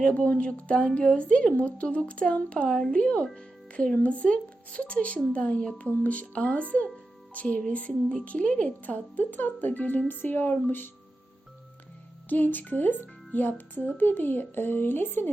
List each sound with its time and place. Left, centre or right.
0.0 s a woman's voice: left
12.3 s speech: left